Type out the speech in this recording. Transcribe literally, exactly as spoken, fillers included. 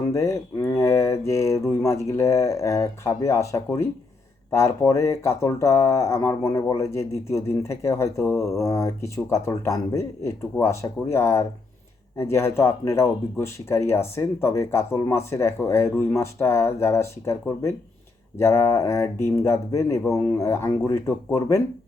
যে রুই মাছগুলো খাবে আশা করি। তারপরে কাতলটা আমার মনে বলে যে দ্বিতীয় দিন থেকে হয়তো কিছু কাতল টানবে, এটুকু আশা করি। আর যে হয়তো আপনারা অভিজ্ঞ শিকারী আছেন, তবে কাতল মাছের এক রুই মাছটা যারা শিকার করবেন, যারা ডিম গাঁথবেন এবং আঙ্গুরি টোপ করবেন।